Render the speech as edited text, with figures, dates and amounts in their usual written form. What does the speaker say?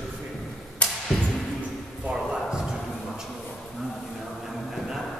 To do far less, to do much more, you know, and that.